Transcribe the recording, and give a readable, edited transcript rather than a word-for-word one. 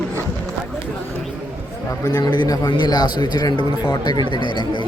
അപ്പം ഞങ്ങളിതിന്റെ ഭംഗിയെല്ലാം ആസ്വദിച്ച് 2-3 ഫോട്ടോ ഒക്കെ എടുത്തിട്ട് വരാം.